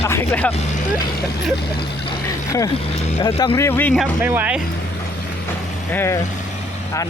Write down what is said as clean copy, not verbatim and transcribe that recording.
เอาอีกแล้ว ต้องรีบวิ่งครับไม่ไหว เออ